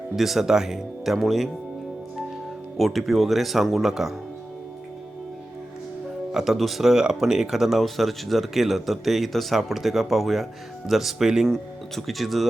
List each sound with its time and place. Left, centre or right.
0.2 s speech: centre
2.7 s speech: centre
6.3 s speech: centre
6.9 s speech: centre
11.4 s speech: centre